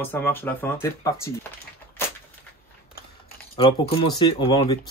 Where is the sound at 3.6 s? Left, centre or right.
Centre.